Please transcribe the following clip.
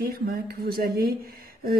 Que vous allez